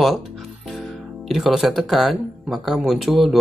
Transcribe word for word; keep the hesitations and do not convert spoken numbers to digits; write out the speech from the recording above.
Jadi kalau saya tekan, maka muncul.